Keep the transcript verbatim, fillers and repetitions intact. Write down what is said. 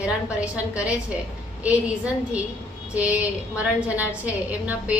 હેરાન પરેશાન કરે છે. એ રીઝનથી જે મરણ જનાર છે એમના પેટ.